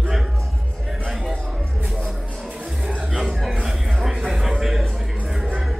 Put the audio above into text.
Nice.